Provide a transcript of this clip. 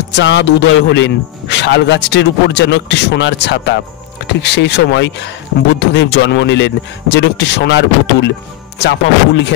চাঁদ উদয় হলেন, শাল গাছটির উপর যেন একটি সোনার ছাতা। ঠিক সেই সময় বুদ্ধদেব জন্ম নিলেন, যেন একটি সোনার পুতুল, চাঁপা ফুল।